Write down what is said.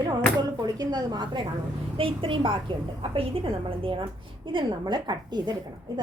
ഓണത്തോട് പൊളിക്കുന്നത് മാത്രമേ കാണൂ. ഇത് ഇത്രയും ബാക്കിയുണ്ട്. അപ്പോൾ ഇതിനെ നമ്മൾ എന്ത് ചെയ്യണം? ഇതിനെ നമ്മൾ കട്ട് ചെയ്തെടുക്കണം. ഇത്.